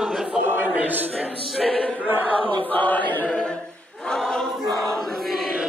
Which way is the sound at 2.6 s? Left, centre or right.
Left.